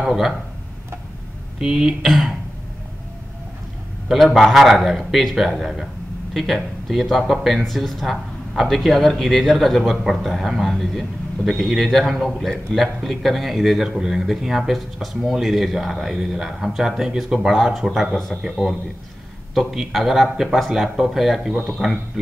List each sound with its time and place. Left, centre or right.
0.0 s speech: centre
1.6 s speech: centre
4.1 s speech: centre